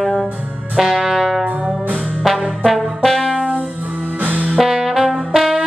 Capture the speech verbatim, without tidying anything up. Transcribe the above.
(no speech)